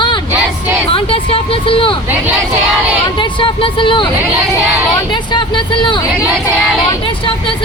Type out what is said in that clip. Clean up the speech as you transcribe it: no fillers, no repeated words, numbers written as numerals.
Contract staff నర్సులను, contract staff నర్సులను, contract staff నర్సులను, contract staff నర్సులను.